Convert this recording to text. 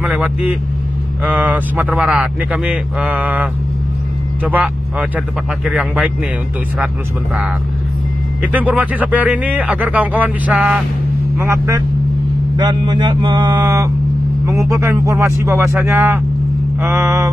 Melewati Sumatera Barat. Ini kami coba cari tempat parkir yang baik nih untuk istirahat dulu sebentar. Itu informasi sampai hari ini agar kawan-kawan bisa mengupdate dan mengumpulkan informasi bahwasanya.